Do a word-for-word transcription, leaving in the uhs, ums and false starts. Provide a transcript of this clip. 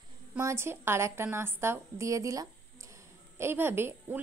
মাঝে আর একটা নাস্তাও দিয়ে দিলাম। এইভাবে।